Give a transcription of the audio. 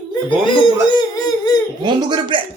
বন্দুক বন্দুকের উপরে।